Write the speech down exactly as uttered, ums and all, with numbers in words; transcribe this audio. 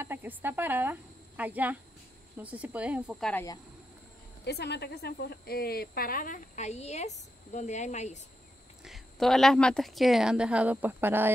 Mata que está parada allá, no sé si puedes enfocar allá. Esa mata que está eh, parada, ahí es donde hay maíz. Todas las matas que han dejado pues paradas.